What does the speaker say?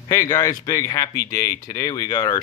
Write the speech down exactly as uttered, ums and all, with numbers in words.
Hey guys, big happy day. Today we got our